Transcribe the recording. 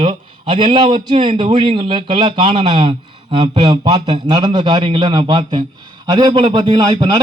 அது எல்லாவற்றையும் இந்த ஊழியங்களுக்கெல்லாம் காண நான் பார்த்தேன். நடந்த காரியங்களை நான் பார்த்தேன். அதே போல் பார்த்தீங்கன்னா இப்போ.